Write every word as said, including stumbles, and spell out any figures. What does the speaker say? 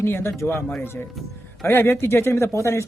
અંદર જોવા મળે છે. હવે આ વ્યક્તિ જે છે મિત્રો, પોતાની.